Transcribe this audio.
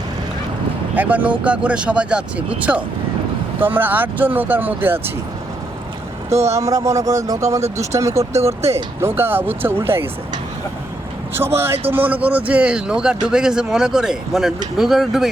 একবার নৌকা করে সবাই যাচ্ছি, বুঝছো? তো আমরা 8 জন নৌকার মধ্যে আছি। তো আমরা মনে করো নৌকার মধ্যে দুষ্টামি করতে করতে নৌকা, বুঝছো, উল্টায় গেছে। সবাই তো মনে করো যে নৌকা ডুবে গেছে মনে করে, মানে নৌকা ডুবে।